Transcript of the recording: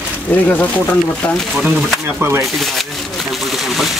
ये देखिए sir cotton दुपट्टा है। कॉटन दुपट्टे में आपको वैरायटी दिखा रहे हैं sample to sample.